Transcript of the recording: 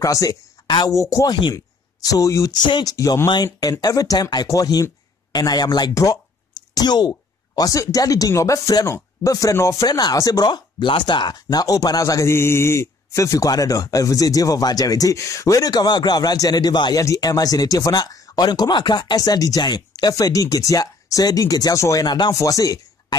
Kora sɛ, "I will call him so you change your mind, and every time I call him and I am like, bro, tio." Ɔse daddy din ɔbɛfrɛ no, bɛfrɛ no, ɔfrɛ no a, ɔse, "Bro, blaster na opa na so akɛ fefi kɔ adodo ɛfisɛ tiefo fa kyɛrɛ." Nti wei ne kɔma akra aberanteɛ no de ba a yɛde ɛma hyɛ ne tiefo na ɔde nkɔmɔ akra ɛsan di gyan ɛfa di nketea sɛ di nketea so ɔyɛ n'adamfo. Ɔse.